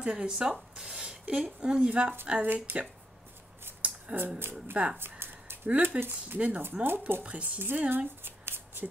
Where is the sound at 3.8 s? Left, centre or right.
Right.